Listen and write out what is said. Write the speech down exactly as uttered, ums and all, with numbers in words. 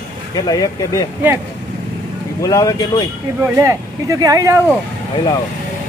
કેટલા, એક કે બે? એક. ઈ બોલાવે કે નહીં? એ બોલે, એ તો કે આવી જાવો. હલાવો.